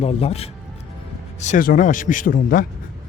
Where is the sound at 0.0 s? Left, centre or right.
Left.